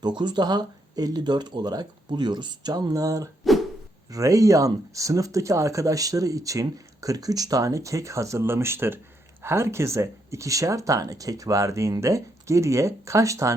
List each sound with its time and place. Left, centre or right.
0.0 s speech: right
3.4 s a sound: centre
4.1 s speech: right